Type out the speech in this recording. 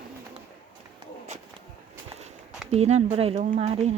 ปีนั้นบ่ได้ลงมาเด้นะ